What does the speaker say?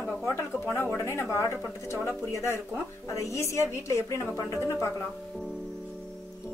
நம்ம ஹோட்டலுக்கு போனால் உடனே நம்ம ஆர்டர் பண்ணுறது சோளா பூரியாக தான் இருக்கும். அதை ஈஸியாக வீட்டில் எப்படி நம்ம பண்ணுறதுன்னு பார்க்கலாம்.